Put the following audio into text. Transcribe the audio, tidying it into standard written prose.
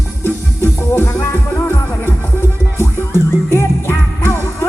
สู่ข้างล่างก็นอนนอนไปเนี่ย เฮ็ดอยากเต้าเ